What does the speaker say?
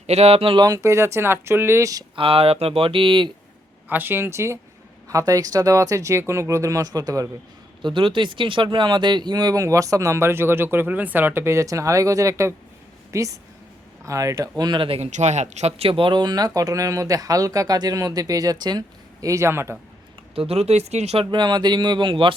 এটা আপনার লং পেয়ে যাচ্ছেন 48, আর আপনার বডি 80 ইঞ্চি, হাতা এক্সট্রা দেওয়া আছে, যে কোনো গ্রোথের মানুষ করতে পারবে। তো দ্রুত স্ক্রিনশট নিয়ে আমাদের ইমো এবং হোয়াটসঅ্যাপ নাম্বারে যোগাযোগ করে ফেলবেন। স্যালোয়ারটা পেয়ে যাচ্ছেন 2.5 গজের একটা পিস। আর এটা ওড়নাটা দেখেন 6 হাত, সবচেয়ে বড় ওড়না, কটনের মধ্যে হালকা কাজের মধ্যে পেয়ে যাচ্ছেন এই জামাটা। তো দ্রুত স্ক্রিনশট নিয়ে আমাদের ইমো এবং হোয়াটসঅ্যাপ।